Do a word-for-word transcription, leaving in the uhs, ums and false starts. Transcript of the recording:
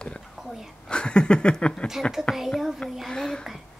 こうやって。ちゃんと大丈夫、やれるから。